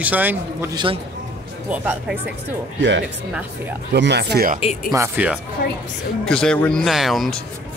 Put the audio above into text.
You saying? What do you say? What about the place next door? Yeah. It looks mafia. The mafia. Mafia. It's crepes and Because they're renowned.